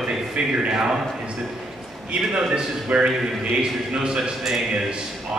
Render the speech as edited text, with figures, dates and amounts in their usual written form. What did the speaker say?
They figured out is that even though this is where you engage, there's no such thing as